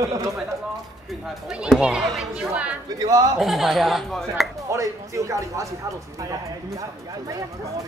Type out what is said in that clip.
咁咪得咯，拳係保哇！你跳啊！你跳啦！我唔係啊。我哋照教練玩一次，他到時先講。係啊。